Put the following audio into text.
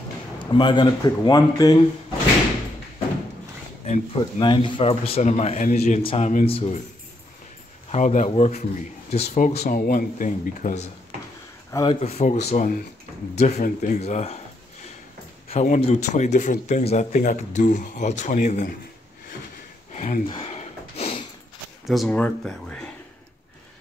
Am I going to pick one thing and put 95% of my energy and time into it? How would that work for me? Just focus on one thing, because I like to focus on different things. If I want to do 20 different things, I think I could do all 20 of them. And it doesn't work that way.